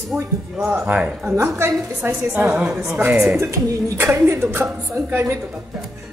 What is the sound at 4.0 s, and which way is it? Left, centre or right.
A woman's voice, right.